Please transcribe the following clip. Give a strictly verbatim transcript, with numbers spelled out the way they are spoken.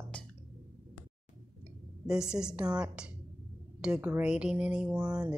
This is not degrading anyone.